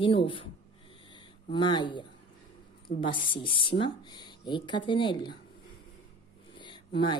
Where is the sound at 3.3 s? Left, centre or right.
Left.